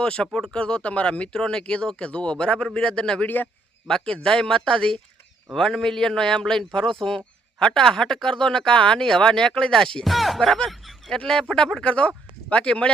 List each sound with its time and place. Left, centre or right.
0.0 s speech: centre
3.2 s a man's voice: left
3.8 s speech: centre
10.1 s music: centre
10.7 s snicker: centre
11.2 s speech: centre
11.9 s speech: left